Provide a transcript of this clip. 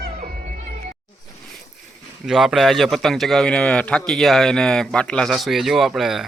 જો આપણે આજે પતંગ ચગાવીને હવે થાકી ગયા છે અને બાટલા સાસુએ જો આપણે.